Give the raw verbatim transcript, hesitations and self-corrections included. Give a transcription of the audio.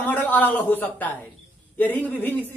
Model अलग अलग हो सकता है। ये रिंग विभिन्न।